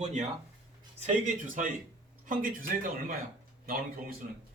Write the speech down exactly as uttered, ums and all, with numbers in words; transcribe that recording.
원이야. 세 개 주사위, 한 개 주사위당 얼마야? 나오는 경우 수는.